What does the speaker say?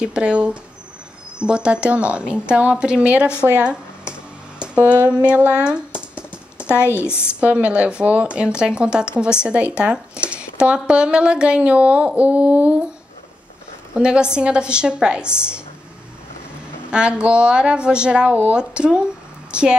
Pra eu botar teu nome. Então, a primeira foi a Pamela Thaís. Pamela, eu vou entrar em contato com você daí, tá? Então, a Pamela ganhou o negocinho da Fisher Price. Agora, vou gerar outro, que é